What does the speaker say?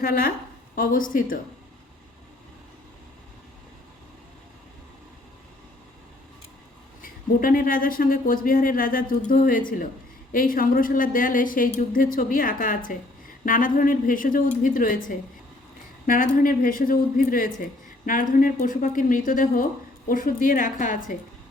অবস্থিত। ভুটানের রাজার সঙ্গে কোচবিহারের রাজার যুদ্ধ হয়েছিল। এই সংগ্রহশালার দেয়ালে সেই যুদ্ধের ছবি আঁকা আছে। নানা ধরনের ভেষজ উদ্ভিদ রয়েছে। নানা ধরনের ভেষজ উদ্ভিদ রয়েছে। নানা ধরনের পশু পাখির মৃতদেহ ওষুধ দিয়ে রাখা আছে।